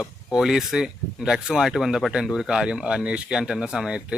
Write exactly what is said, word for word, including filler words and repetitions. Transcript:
Police ഡ്രഗ്സുമായിട്ട് ബന്ധപ്പെട്ട എന്തോ ഒരു കാര്യം അന്വേഷിക്കാൻ ചെന്ന സമയത്ത്.